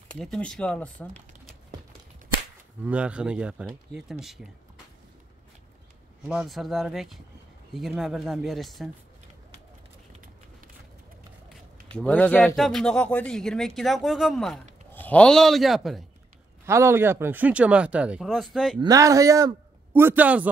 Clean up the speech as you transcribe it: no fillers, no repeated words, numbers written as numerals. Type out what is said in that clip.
70 ga olsin. Narxini gapiring. 70 ga. Bularni Sardarbek 21 dan berishsin. Jumanazar aka. Bundaqa qo'ydi, 22 dan qo'yganman. Halol gapiring. Halol gapiring. Shuncha maqtadik. Prosta narxi ham o'ta arzon.